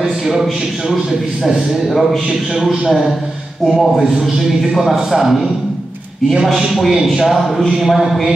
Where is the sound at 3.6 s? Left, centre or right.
Centre.